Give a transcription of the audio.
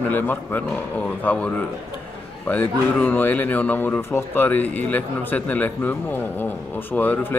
Markmenn og það voru bæði Guðrún og Elín Jóna voru flottar í leiknum, seinni leiknum og svo eru fleiri.